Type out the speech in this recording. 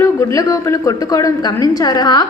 గుడ్లగూబలు కొట్టుకోవడం గమనించారా?